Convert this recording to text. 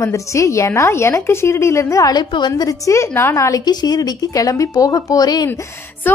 வந்துருச்சு. ஏன்னா எனக்கு ஷீரடியிலிருந்து அழைப்பு வந்துருச்சு. நான் நாளைக்கு ஷீரடிக்கு கிளம்பி போக போறேன். ஸோ